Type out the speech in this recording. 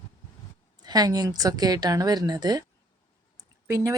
ഹാങ്ങിങ്സ് ഒക്കെ ആയിട്ടാണ് വരുന്നത്. പിന്നെ.